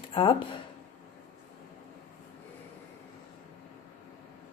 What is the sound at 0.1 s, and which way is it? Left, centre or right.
Speech, centre.